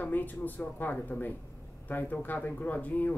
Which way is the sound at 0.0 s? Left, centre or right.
Left.